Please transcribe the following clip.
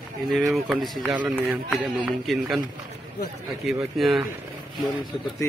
Ini memang kondisi jalan yang tidak memungkinkan, akibatnya model seperti.